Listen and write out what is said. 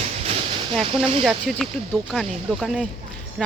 এখন আমি যাচ্ছি হচ্ছে একটু দোকানে। দোকানে।